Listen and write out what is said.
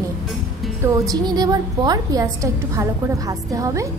তো চিনি দেওয়ার পর পেঁয়াজটা একটু ভালো করে ভাজতে হবে।